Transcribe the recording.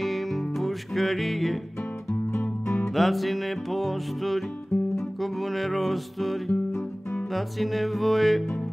În pușcărie. Dați-ne posturi cu bune rosturi, dați-ne voie.